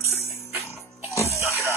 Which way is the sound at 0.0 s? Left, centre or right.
Left.